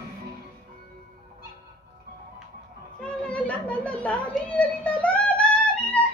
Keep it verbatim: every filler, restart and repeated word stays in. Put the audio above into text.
La la la la la la la la.